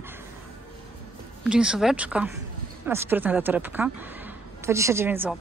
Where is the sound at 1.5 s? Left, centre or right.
Centre.